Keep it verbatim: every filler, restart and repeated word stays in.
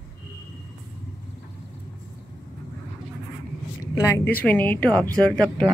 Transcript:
Like this we need to observe the plant.